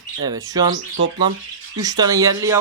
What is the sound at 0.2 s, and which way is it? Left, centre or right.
Speech, centre.